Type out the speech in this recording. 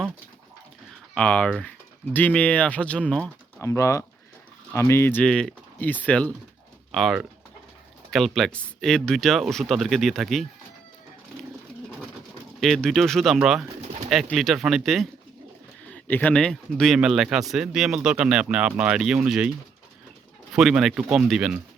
আর ডিমে আসার জন্য আমি যে ইসেল আর ক্যালপ্লেক্স এই দুইটা ওষুধ তাদেরকে দিয়ে থাকি। এই দুইটা ওষুধ আমরা 1 লিটার পানিতে, এখানে 2 ml লেখা আছে, 2 ml দরকার নেই, আপনি আপনার আইডিয়া অনুযায়ী পরিমাণ একটু কম দিবেন।